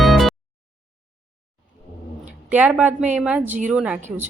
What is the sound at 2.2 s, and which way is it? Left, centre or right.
A woman's voice, centre.